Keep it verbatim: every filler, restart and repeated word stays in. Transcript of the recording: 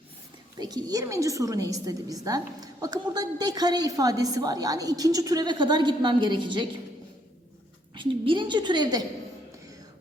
Peki yirminci soru ne istedi bizden? Bakın burada d kare ifadesi var. Yani ikinci türeve kadar gitmem gerekecek. Şimdi birinci türevde.